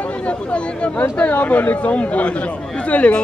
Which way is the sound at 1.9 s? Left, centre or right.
Left.